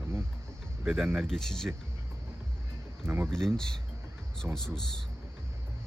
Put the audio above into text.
Tamam. Bedenler geçici. Ama bilinç sonsuz.